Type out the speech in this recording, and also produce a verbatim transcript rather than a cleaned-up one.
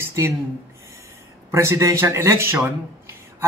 Presidential election.